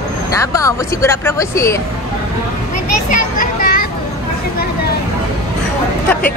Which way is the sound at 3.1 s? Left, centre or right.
Left.